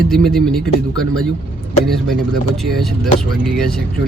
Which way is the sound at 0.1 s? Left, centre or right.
Centre.